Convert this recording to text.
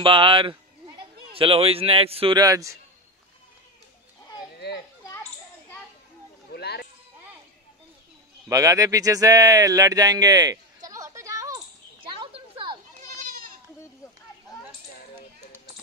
बाहर। चलो, who is next? Suraj. भगा दे पीछे से, लड़ जाएंगे। चलो हटो, जाओ जाओ तुम सब।